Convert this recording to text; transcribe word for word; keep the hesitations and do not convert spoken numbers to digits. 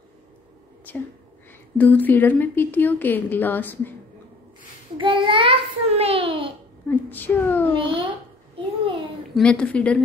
अच्छा, दूध फीडर में पीती हो कि गिलास में? गिलास में। अच्छा, मैं मैं तो फीडर में।